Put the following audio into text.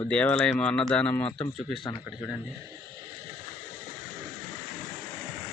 దేవాలయం అన్నదానం మొత్తం చూపిస్తాను అక్కడ చూడండి.